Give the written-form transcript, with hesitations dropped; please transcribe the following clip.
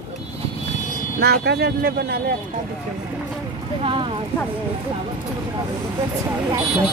नाव का ले बना ले, अच्छा दिखेला। हाँ।